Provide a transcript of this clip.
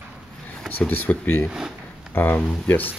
So this would be, yes,